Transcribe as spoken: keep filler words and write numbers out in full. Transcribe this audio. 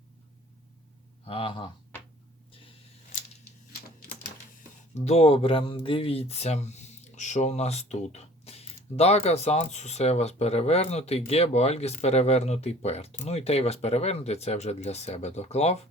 Ага. Добре, дивіться, що в нас тут. Дагас, Ансус, Евас перевернутий, Гебо, Альгіс перевернутий, Перт. Ну і Тейвас перевернутий, це вже для себе доклав.